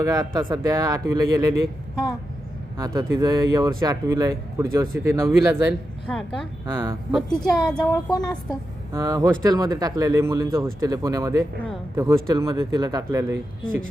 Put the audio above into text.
बघा, आता सध्या आठवीला गेलेली. आता तिचं या वर्षी आठवीला आहे, पुढच्या वर्षी ती नववीला जाईल. हा का? हां. मग तिच्या जवळ कोण असतं? हॉस्टेलमध्ये टाकलेलं आहे, मुलींचं हॉस्टेल आहे पुण्यामध्ये. त्या हॉस्टेलमध्ये तिला टाकलेलं आहे.